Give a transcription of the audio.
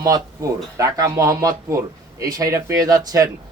মোহাম্মদপুর, ঢাকা মোহাম্মদপুর এই শাড়িটা পেয়ে যাচ্ছেন।